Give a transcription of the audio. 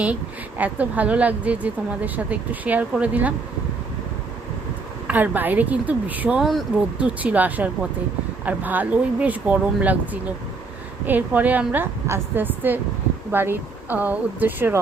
এত ভালো লাগছে যে তোমাদের সাথে একটু শেয়ার করে দিলাম। আর বাইরে কিন্তু ভীষণ রোদ্দুর ছিল আসার পথে, আর ভালোই বেশ গরম লাগছিল। এরপরে আমরা আস্তে আস্তে বাড়ির উদ্দেশ্যে।